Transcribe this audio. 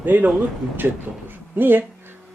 Neyle olur? Hüccetle olur. Niye?